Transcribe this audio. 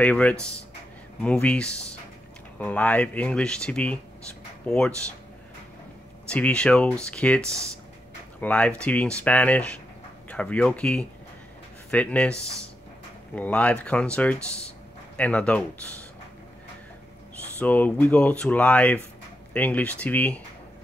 Favorites, movies, live English TV, sports, TV shows, kids, live TV in Spanish, karaoke, fitness, live concerts, and adults. So we go to live English TV.